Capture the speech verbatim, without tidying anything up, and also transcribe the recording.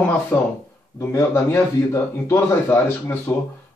Transformação do meu, da minha vida em todas as áreas começou.